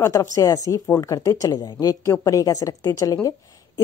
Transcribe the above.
तरफ से ऐसे ही फोल्ड करते चले जाएंगे, एक के ऊपर एक ऐसे रखते चलेंगे।